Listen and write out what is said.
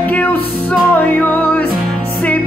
Que os sonhos se